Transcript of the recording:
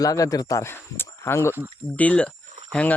ಲಾಗತ್ತಿರ್ತಾರೆ. ಹಂಗೆ ದಿಲ್ ಹೆಂಗೆ.